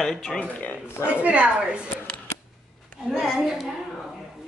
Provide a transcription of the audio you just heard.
Gotta drink it. So. It's been hours. And then.